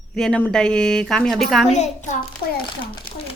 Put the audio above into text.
இது என்ன மிட்டாயி? காமி, அப்படியே காமி. Chocolate, chocolate.